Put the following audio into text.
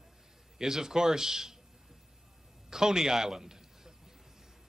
Is, of course, Coney Island.